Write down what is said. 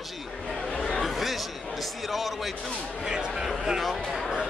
The vision, to see it all the way through, you know.